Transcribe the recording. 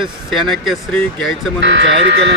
सेना केसरी घ्यायचं म्हणून जाहीर केलं.